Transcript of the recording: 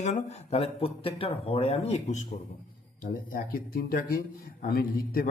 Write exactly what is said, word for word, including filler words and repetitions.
গেল। তাহলে প্রত্যেকটার হরে আমি একুশ করব। তাহলে একের তিনটাকে আমি লিখতে।